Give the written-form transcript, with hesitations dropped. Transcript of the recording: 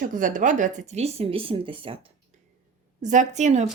За 2,28,80. За акційною